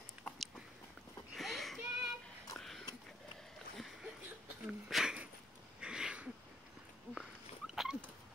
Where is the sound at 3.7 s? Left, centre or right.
Centre.